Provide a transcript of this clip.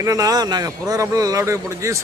என்னன்னா, நாங்கள் ப்ரோக்ராம்லாம் நல்லபடியாக முடிஞ்சு.